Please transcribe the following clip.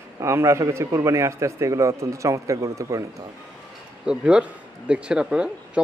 আমরা আশা করছি কোরবানি আস্তে আস্তে এগুলো অত্যন্ত চমৎকার গরুতে পরিণত হবে। তো ভিউয়ার্স দেখছেন আপনারা।